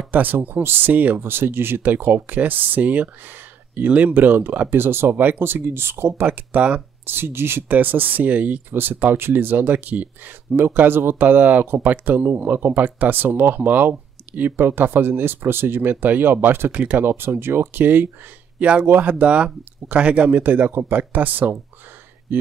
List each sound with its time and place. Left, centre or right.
0.1 s speech: right
6.2 s speech: right
7.1 s speech: right
7.7 s speech: right
18.6 s speech: centre
22.3 s a sound: right